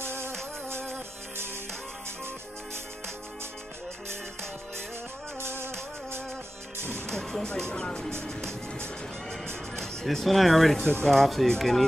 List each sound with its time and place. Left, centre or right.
0.0 s music: right
4.1 s music: right
7.1 s speech: centre
9.8 s speech: centre